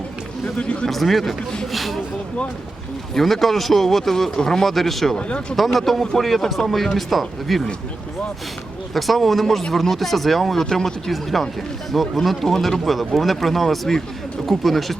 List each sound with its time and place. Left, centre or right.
0.4 s a man's voice: left
0.9 s speech: centre
3.2 s speech: centre
5.1 s speech: left
5.5 s speech: centre
8.9 s speech: centre
11.1 s speech: centre